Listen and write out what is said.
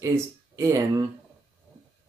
Is in.